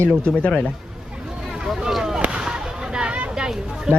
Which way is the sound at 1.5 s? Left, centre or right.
Centre.